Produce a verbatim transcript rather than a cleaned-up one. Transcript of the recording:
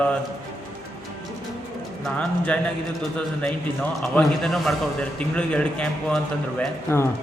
ನಾನು ಜಾಯ್ನ್ ಆಗಿದ್ದು two thousand nineteen. ಅವಾಗಿಂದನೂ ಮಾಡ್ಕೊಡ್ತಾರೆ. ತಿಂಗ್ಳಿಗೆ ಎರಡು ಕ್ಯಾಂಪು ಅಂತಂದ್ರು. ಹಾಂ.